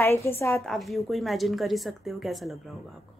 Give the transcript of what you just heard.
चाय के साथ आप व्यू को इमेजिन कर ही सकते हो कैसा लग रहा होगा आपको।